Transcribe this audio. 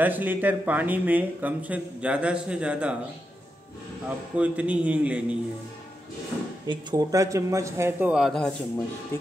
10 litre पानी में कम से ज़्यादा से ज़्यादा आपको इतनी हींग लेनी है। एक छोटा चम्मच है तो आधा चम्मच, ठीक।